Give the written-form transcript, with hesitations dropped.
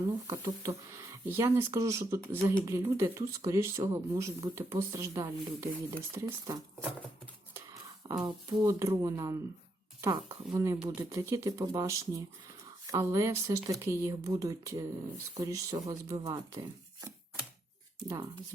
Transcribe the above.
Тобто я не скажу, що тут загиблі люди, тут, скоріш всього, можуть бути постраждалі люди від С-300. По дронам, так, вони будуть летіти по башні, але все ж таки їх будуть, скоріш всього, збивати. Да.